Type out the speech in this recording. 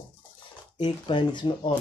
एक पेन इसमें और।